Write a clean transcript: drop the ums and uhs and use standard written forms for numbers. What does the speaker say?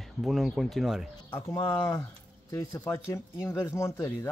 Bună în continuare! Acum trebuie să facem invers montării, da?